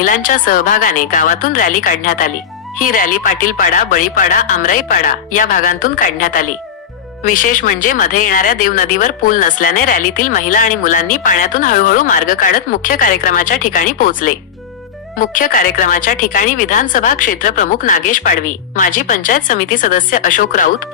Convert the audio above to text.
महिलांच्या सहभागाने गावातून रॅली काढण्यात आली. ही रॅली पाटीलपाडा, बळीपाडा, आमराईपाडा या भागांतून काढण्यात आली. विशेष म्हणजे मध्ये येणाऱ्या देवनदीवर पूल नसल्याने रॅलीतील महिला आणि मुलांनी पाण्यातून हळूहळू मार्ग काढत मुख्य कार्यक्रमाच्या ठिकाणी पोहोचले. मुख्य कार्यक्रमाच्या ठिकाणी विधानसभा क्षेत्र प्रमुख नागेश पाडवी, माजी पंचायत समिती सदस्य अशोक राऊत.